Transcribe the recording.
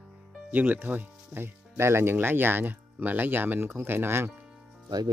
Dương lịch thôi. Đây là những lá già nha, mà lá già mình không thể nào ăn bởi vì.